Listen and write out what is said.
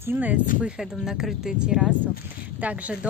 Гостиная с выходом на крытую террасу. Также дом.